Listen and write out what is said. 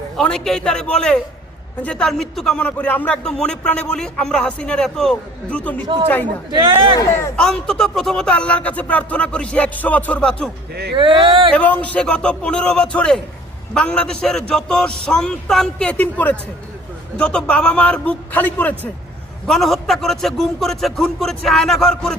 অনেকেই তারে বলে যে তার মৃত্যু কামনা করি, আমরা একদম মনে প্রাণে বলি আমরা হাসিনার এত দ্রুত মৃত্যু চাই না। অন্তত প্রথমত আল্লাহর কাছে প্রার্থনা করি সে 100 বছর বাঁচুক। এবং সে গত 15 বছরে বাংলাদেশের যত সন্তানকে এতিম করেছে, যত বাবা মার বুক খালি করেছে, গণহত্যা করেছে, গুম করেছে, খুন করেছে, আয়নাঘর করেছে।